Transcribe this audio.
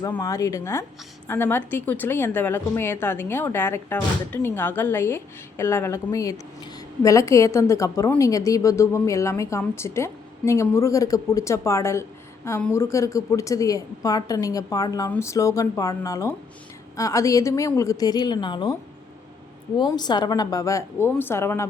மாறிடுங்க. அந்த மாதிரி தீக்குச்சியில் எந்த விளக்குமே ஏற்றாதீங்க. டேரெக்டாக வந்துட்டு நீங்கள் அகல்லையே எல்லா விளக்குமே விளக்கு ஏற்றுனதுக்கப்புறம் நீங்கள் தீப தூபம் எல்லாமே காமிச்சிட்டு நீங்கள் முருகருக்கு பிடிச்ச பாடல், முருகருக்கு பிடிச்சது பாட்டை நீங்கள் பாடலாலும், ஸ்லோகன் பாடினாலும், அது எதுவுமே உங்களுக்கு தெரியலனாலும் ஓம் சரவண பவ, ஓம் சரவண.